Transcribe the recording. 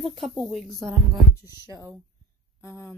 I have a couple wigs that I'm going to show.